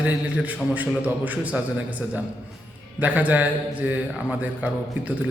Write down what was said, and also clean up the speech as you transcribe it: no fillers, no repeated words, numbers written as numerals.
Related সমস্যা হলে তো অবশ্যই সার্জনের কাছে যান। দেখা যায় যে আমাদের কারো পিত্তথলি।